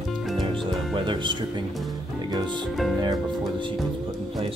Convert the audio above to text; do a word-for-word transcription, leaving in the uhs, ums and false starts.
And there's a weather stripping that goes in there before the sheet gets put in place.